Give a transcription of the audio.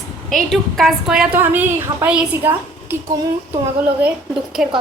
এইটুক কাজ কইরা তো আমি হাঁপাই গেছি গা, কি কমু তোমাকে লগে দুঃখের কথা।